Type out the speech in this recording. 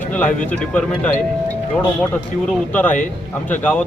National हायवेचं department आहे. एवढा मोठा तीव्र उतार आहे आमच्या गावात.